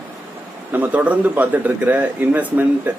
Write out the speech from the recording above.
நம்ம தொடர்ந்து பார்த்துட்டு இருக்கிற இன்வெஸ்ட்மெண்ட்.